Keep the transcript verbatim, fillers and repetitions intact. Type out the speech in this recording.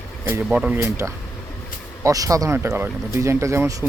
এই যে বটল গ্রিনটা অসাধারণ একটা কালার কিন্তু, ডিজাইনটা যেমন সুন্দর।